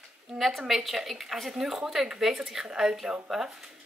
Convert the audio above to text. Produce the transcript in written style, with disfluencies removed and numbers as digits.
Net een beetje, hij zit nu goed en ik weet dat hij gaat uitlopen.